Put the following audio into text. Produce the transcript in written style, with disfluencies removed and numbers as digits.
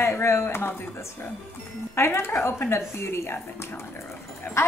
Row, and I'll do this row. I've never opened a beauty advent calendar before.